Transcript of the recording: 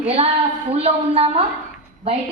ఎలా స్కూల్లో ఉన్నామో బయట.